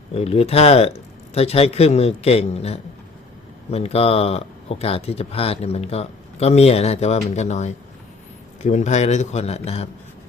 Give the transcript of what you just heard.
หรือถ้าใช้เครื่องมือเก่งนะ มันก็โอกาสที่จะพลาดเนี่ยมันก็มีนะแต่ว่ามันก็น้อย คือมันพลาดได้ทุกคนแหละนะครับ